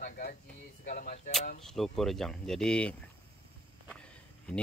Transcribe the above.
Gaji segala macam. Selupuh Rejang. Jadi ini.